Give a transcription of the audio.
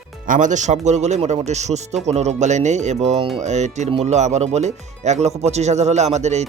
আমাদের সব গরুগুলি মোটামুটি সুস্থ, কোনো রোগবালাই নেই এবং এটির মূল্য আবারও বলি 1,25,000 হলে আমাদের এই।